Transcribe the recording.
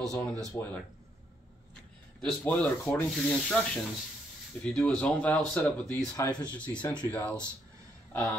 Zone in this boiler. This boiler, according to the instructions, if you do a zone valve setup with these high efficiency Sentry valves,